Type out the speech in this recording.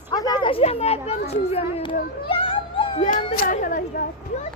Arkadaşlar şu anda hep ben üçüncü yanıyorum. Yandık arkadaşlar.